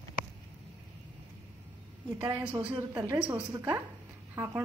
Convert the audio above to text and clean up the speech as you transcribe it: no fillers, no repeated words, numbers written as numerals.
ಈ ಥರ ಏನು ಸೋಸಿರುತ್ತಲ್ಲ ರೀ, ಸೋಸದಕ್ಕೆ ಹಾಕೊಂಡು.